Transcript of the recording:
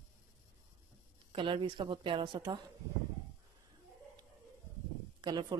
Colour भी इसका बहुत प्यारा सा था, कलरफुल।